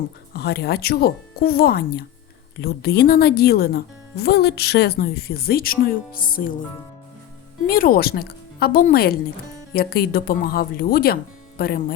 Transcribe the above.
Гарячого кування. Людина наділена величезною фізичною силою. Мірошник або мельник, який допомагав людям.